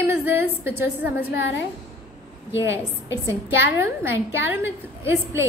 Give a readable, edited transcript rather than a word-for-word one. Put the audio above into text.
Is this picture से समझ में आ रहा है? Yes, it's in carrom and carrom is played.